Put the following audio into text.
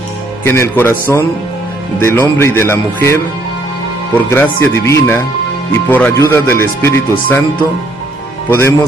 Que en el corazón del hombre y de la mujer, por gracia divina y por ayuda del Espíritu Santo, podemos